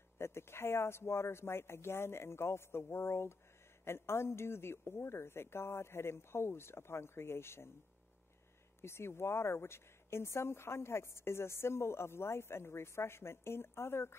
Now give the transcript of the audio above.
that the chaos waters might again engulf the world and undo the order that God had imposed upon creation. You see, water, which in some contexts is a symbol of life and refreshment, in other